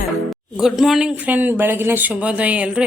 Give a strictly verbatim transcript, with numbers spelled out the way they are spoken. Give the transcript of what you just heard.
Good morning friend, ಬೆಳಗಿನ ಶುಭೋದಯ. ಎಲ್ಲರೂ.